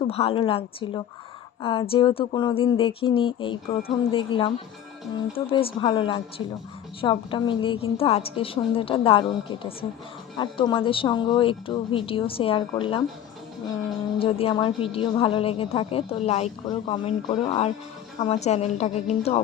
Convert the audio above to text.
ভালো লাগছিল। যেহেতু কোনো দিন দেখিনি, এই প্রথম দেখলাম, তো বেশ ভালো লাগছিল। সবটা মিলিয়ে কিন্তু আজকের সন্ধ্যেটা দারুণ কেটেছে। আর তোমাদের সঙ্গেও একটু ভিডিও শেয়ার করলাম। যদি আমার ভিডিও ভালো লেগে থাকে তো লাইক করো, কমেন্ট করো, আর আমার চ্যানেলটাকে কিন্তু।